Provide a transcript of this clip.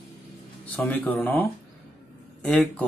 ସମୀକରଣ 1।